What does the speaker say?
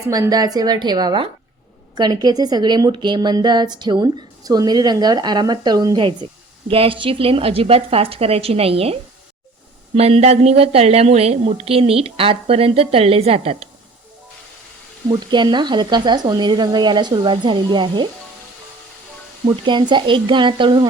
मंद आचेवर ठेवावा. कणकेचे सगळे मुटके मंद आच ठेवून सोनेरी रंगावर आरामात तळून घ्यायचे. गॅसची फ्लेम अजिबात फास्ट करायची नाहीये. मंदाग्नीवर तळल्यामुळे मुटके नीट आतपर्यंत तळले जातात. मुटक्यांना हलकासा सोनेरी रंग यायला सुरुवात झालेली आहे. मुटक्यांचा एक घाणा तळून.